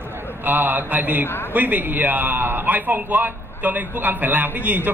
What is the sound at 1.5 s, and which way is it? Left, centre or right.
A man's voice, right.